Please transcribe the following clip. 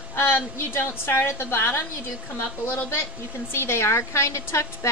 You don't start at the bottom, you do come up a little bit. You can see they are kind of tucked back.